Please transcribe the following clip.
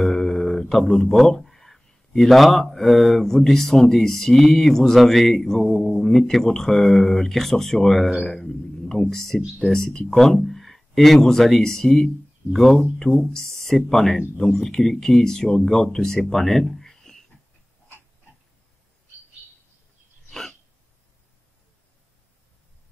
Tableau de bord. Et là, vous descendez ici, vous mettez votre curseur sur donc cette icône et vous allez ici Go to cPanel. Donc vous cliquez sur Go to cPanel.